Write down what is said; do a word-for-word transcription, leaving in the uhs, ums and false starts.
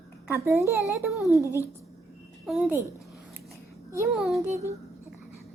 കപ്പലണ്ടി അല്ല, ഇത് മുന്തിരി. മുന്തിരി, ഈ മുന്തിരി.